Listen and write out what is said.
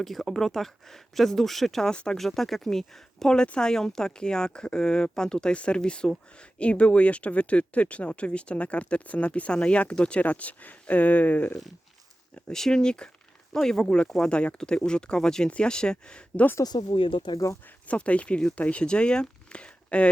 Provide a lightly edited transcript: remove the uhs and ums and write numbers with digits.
Wysokich obrotach przez dłuższy czas, także tak jak mi polecają, tak jak pan tutaj z serwisu i były jeszcze wytyczne oczywiście na karteczce napisane, jak docierać silnik, no i w ogóle kłada, jak tutaj użytkować, więc ja się dostosowuję do tego, co w tej chwili tutaj się dzieje.